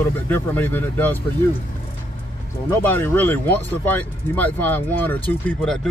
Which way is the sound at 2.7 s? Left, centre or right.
Centre.